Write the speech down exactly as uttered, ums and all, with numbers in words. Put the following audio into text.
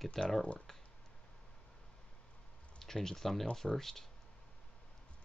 Get that artwork. Change the thumbnail first.